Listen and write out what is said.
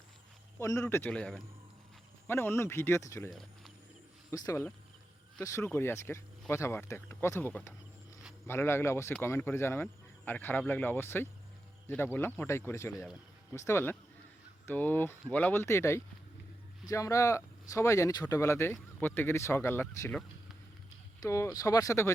অন্য রুটে চলে যাবেন, মানে অন্য ভিডিওতে চলে যাবেন, বুঝতে পারলেন? তো শুরু করি আজকের কথাবার্তা, একটু কথোপকথন। ভালো লাগলে অবশ্যই কমেন্ট করে জানাবেন, আর খারাপ লাগলে অবশ্যই যেটা বললাম ওটাই করে চলে যাবেন, বুঝতে পারলেন? তো বলা বলতে এটাই যে আমরা সবাই জানি ছোটোবেলাতে প্রত্যেকেরই শখ আহ্লাদ ছিল, তো সবার সাথে।